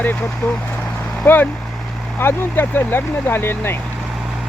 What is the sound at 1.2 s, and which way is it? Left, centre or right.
Speech, left.